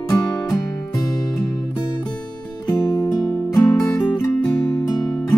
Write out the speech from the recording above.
(no speech)